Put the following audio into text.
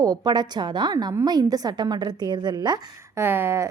ஒப்படைச்சாதான் நம்ம இந்த சட்டமன்ற தேர்தலில்.